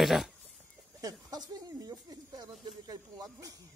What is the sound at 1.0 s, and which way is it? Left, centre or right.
Speech, right.